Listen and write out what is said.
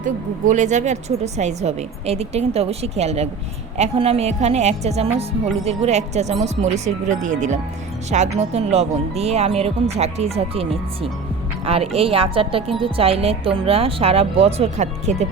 গলে যাবে আর ছোট সাইজ হবে। এই দিকটা কিন্তু অবশ্যই খেয়াল রাখবে। এখন আমি এখানে 1 চা চামচ হলুদের গুঁড়ো, 1 চা চামচ মরিচের গুঁড়ো দিয়ে দিলাম, স্বাদ মতন লবণ দিয়ে আমি এরকম ঝাঁকিয়ে ঝাঁকিয়ে নিচ্ছি। আর এই আচারটা কিন্তু চাইলে তোমরা সারা বছর খেতে।